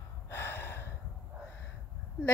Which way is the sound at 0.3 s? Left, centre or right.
Left.